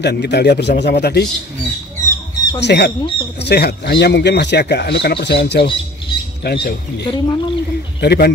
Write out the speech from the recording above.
Dan kita lihat bersama-sama tadi sehat, sehat. Hanya mungkin masih agak anu karena perjalanan jauh. Perjalanan jauh. Dari mana mungkin? Dari Bandung.